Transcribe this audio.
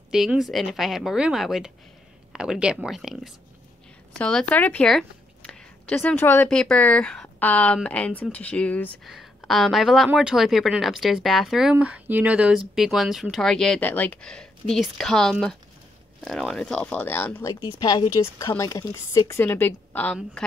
things, and if I had more room, I would get more things. So let's start up here. Just some toilet paper and some tissues. I have a lot more toilet paper in an upstairs bathroom. You know those big ones from Target that like these come, I don't want it to all fall down. Like these packages come like I think 6 in a big kind